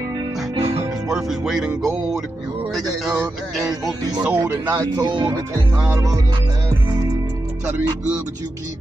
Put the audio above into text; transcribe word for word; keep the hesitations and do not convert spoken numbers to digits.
It's worth its weight in gold if you think enough. The game's supposed to be sold and not told. Bitch, I'm tired of all this ass. Try to be good, but you keep.